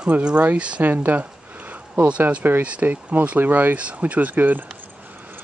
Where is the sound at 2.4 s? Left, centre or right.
Right.